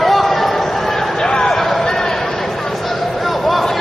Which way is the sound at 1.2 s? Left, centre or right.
Left.